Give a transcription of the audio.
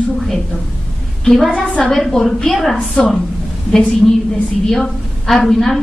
Sujeto que vaya a saber por qué razón decidió arruinar.